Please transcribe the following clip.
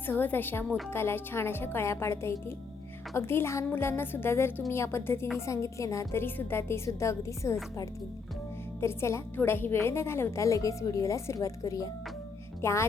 सहज अशा मोदकाला छान अशा कळ्या पाडता येतील. अगदी लहान मुलांनासुद्धा जर तुम्ही या पद्धतीने सांगितले ना तरीसुद्धा ते सुद्धा अगदी सहज पाडतील. तर चला, थोडाही वेळ न घालवता लगेच व्हिडिओला सुरुवात करूया. त्या